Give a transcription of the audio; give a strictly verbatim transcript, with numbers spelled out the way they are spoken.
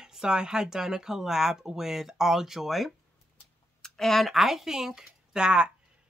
So I had done a collab with All Joy, and I think that